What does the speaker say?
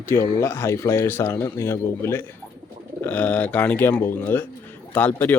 ഉള്ള ഹൈ ഫ്ലയേഴ്സാണ് നിങ്ങൾക്ക് മുമ്പിൽ കാണിക്കാൻ പോകുന്നത്. താല്പര്യം.